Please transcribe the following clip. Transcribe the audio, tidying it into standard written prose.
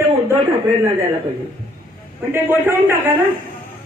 उद्धव ठाकरेंना द्यायला पाहिजे, पण ते गोठवून टाका ना.